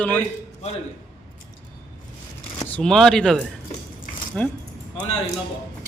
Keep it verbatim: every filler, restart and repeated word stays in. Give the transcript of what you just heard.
ನೋಡಿ, ಸುಮಾರು ಇದ್ದಾವೆ. ಹಾಂ. ಅವನಾರು ಇನ್ನೊಬ್ಬ.